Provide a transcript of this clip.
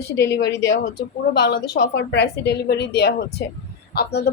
Delivery দেওয়া হচ্ছে, পুরো বাংলাদেশ অফার প্রাইসে ডেলিভারি দেওয়া হচ্ছে। আপনাদের।